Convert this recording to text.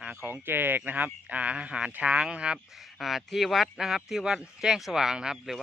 ของแจกนะครับอาหารช้างนะครับ ที่วัดนะครับที่วัดแจ้งสว่างนะครับหรือ